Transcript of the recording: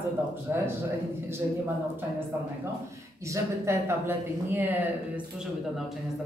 Dobrze, że nie ma nauczania zdalnego i żeby te tablety nie służyły do nauczania zdalnego.